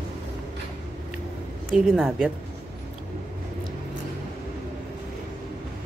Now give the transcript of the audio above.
Или на обед.